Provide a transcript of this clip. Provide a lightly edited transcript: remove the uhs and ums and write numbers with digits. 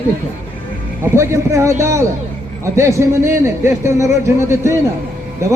А потім пригадали, а де ж іменини, де ж та народжена дитина?